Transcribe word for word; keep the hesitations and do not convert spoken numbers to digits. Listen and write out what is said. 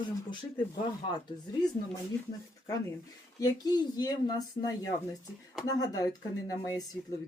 Можемо пошити багато з різноманітних тканин, які є в нас в наявності. Нагадаю, тканина має світло.